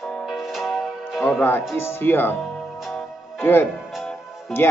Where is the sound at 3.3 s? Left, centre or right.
Left.